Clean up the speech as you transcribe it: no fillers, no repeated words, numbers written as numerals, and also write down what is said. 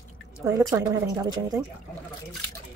But it looks fine. I don't have any garbage or anything.